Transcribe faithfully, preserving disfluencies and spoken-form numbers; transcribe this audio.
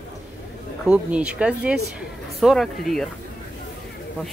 Клубничка здесь сорок лир.